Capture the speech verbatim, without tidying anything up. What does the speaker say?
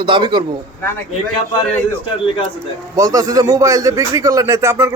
দাবি করব। না না কি ভাই, রেজিস্টার লেখা আছে দেখ। বলতাছে যে মোবাইল যে বিক্রি করলেন, এতে আপনার।